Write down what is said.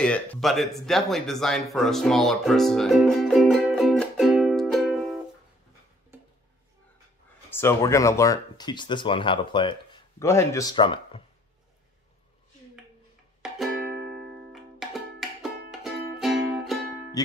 It, but it's definitely designed for a smaller person. So we're gonna teach this one how to play it. Go ahead and just strum it. You